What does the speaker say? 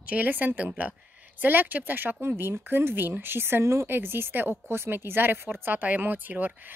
Ce ele se întâmplă, să le accepti așa cum vin, când vin și să nu existe o cosmetizare forțată a emoțiilor.